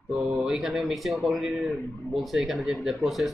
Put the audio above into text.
তো এখানে mixing of concrete বলছে এখানে যে প্রসেস।